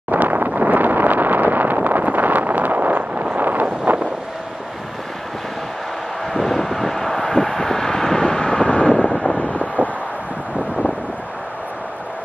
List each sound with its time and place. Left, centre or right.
0.1 s wind noise: right
0.6 s a sound: right
3.8 s wind noise: right
6.3 s vehicle: centre; by 9.7 s left